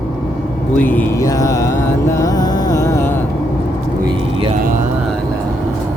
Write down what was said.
ఉయ్యాల ఉయ్యాల.